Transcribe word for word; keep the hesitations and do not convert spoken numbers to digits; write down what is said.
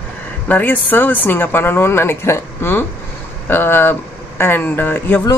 நிறைய சர்வீஸ் நீங்கள் பண்ணணும்னு நினைக்கிறேன். ம் அண்ட் எவ்வளோ.